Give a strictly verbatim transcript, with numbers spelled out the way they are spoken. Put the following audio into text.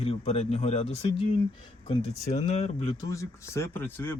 Грів переднього ряду сидінь, кондиціонер, блютузик, все працює.